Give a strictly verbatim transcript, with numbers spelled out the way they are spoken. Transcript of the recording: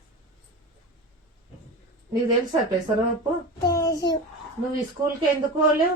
నీకు తెలుసా పెసరపప్పు? తెలుసు. నువ్వు ఈ స్కూల్కి ఎందుకు పోలేవు?